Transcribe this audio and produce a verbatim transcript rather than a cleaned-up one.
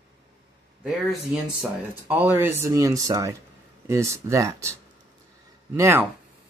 There's the inside. That's all there is in the inside, is that. Now,